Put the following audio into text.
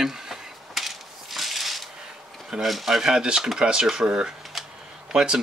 And I've had this compressor for quite some